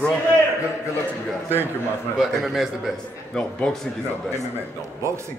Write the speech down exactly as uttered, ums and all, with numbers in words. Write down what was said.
Bro, Good, good luck to you guys. Thank you, my friend. But M M A is the best. No, boxing is the best. No, M M A. No, boxing.